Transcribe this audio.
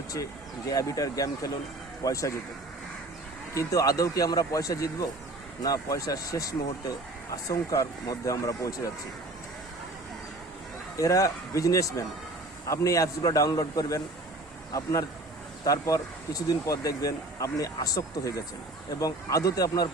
হচ্ছে যে অ্যাভিটার গেম খেলুন, পয়সা জিতুন। কিন্তু আদৌ কি আমরা পয়সা জিতব, না পয়সা শেষ মুহূর্তে আশঙ্কার মধ্যে আমরা পৌঁছে যাচ্ছি? এরা বিজনেসম্যান। আপনি অ্যাপসগুলো ডাউনলোড করবেন, আপনার তারপর কিছুদিন পর দেখবেন আপনি আসক্ত হয়ে যাচ্ছেন এবং আদতে আপনার।